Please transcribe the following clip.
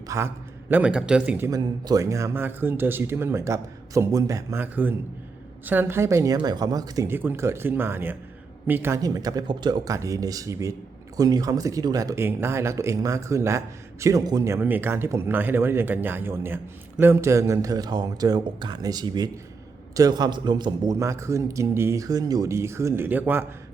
พัก แล้วเหมือนกับเจอสิ่งที่มันสวยงามมากขึ้น เจอชีวิตที่มันเหมือนกับสมบูรณ์แบบมากขึ้น ฉะนั้นไพ่ใบนี้หมายความว่าสิ่งที่คุณเกิดขึ้นมาเนี่ย มีการที่เหมือนกับได้พบเจอโอกาสดีๆในชีวิต คุณมีความรู้สึกที่ดูแลตัวเองได้รักตัวเองมากขึ้นและชีวิตของคุณเนี่ยมันมีการที่ผมทำนายให้เลยว่าในเดือนกันยายนเนี่ยเริ่มเจอเงินเทอทอง เจอโอกาสในชีวิต เจอความรวมสมบูรณ์มากขึ้น กินดีขึ้นอยู่ดีขึ้น หรือเรียกว่า